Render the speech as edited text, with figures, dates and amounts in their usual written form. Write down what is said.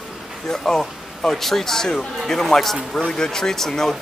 Yeah, oh, treats too. Get them like some really good treats and they'll